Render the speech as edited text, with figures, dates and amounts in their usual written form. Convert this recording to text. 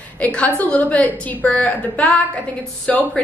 It cuts a little bit deeper at the back. I think it's so pretty.